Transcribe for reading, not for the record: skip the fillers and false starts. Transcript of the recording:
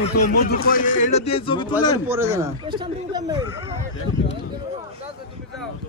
তো মধু কই, এটা দিয়ে ছবি তোলেন। পরে না।